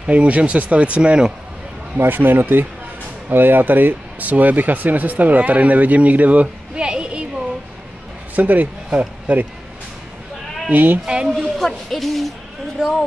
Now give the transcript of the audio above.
Hej, můžeme sestavit si jméno. Máš jméno ty, ale já tady svoje bych asi nesestavil. Já tady nevidím nikde v. Where is evil? Jsem tady, hele, tady. I. And you put in row.